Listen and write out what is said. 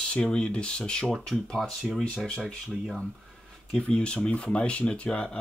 This short two-part series has actually given you some information that you